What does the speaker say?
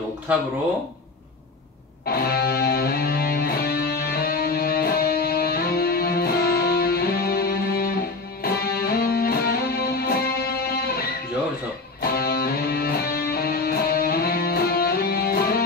옥타브로 그죠? 그래서.